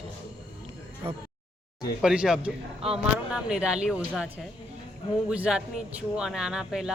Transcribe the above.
પરિચય આપજો. મારું નામ નિરાલી ઓઝા છે. હું ગુજરાતની જ છું અને આના પહેલાં.